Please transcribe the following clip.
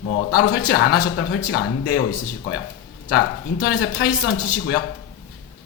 뭐 따로 설치를 안 하셨다면 설치가 안 되어 있으실 거예요. 자, 인터넷에 파이썬 치시고요.